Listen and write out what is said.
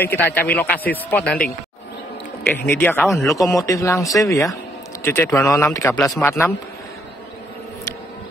Kita cari lokasi spot nanti. Oke, ini dia kawan, lokomotif langsir ya. CC 206 1346.